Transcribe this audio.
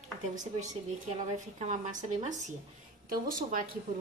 Até você perceber que ela vai ficar uma massa bem macia. Então, eu vou sovar aqui por